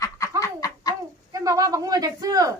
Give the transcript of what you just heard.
ของกันบอกว่าบักมือจากซื้อ